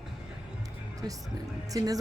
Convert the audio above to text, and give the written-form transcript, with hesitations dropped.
Тобто ці не.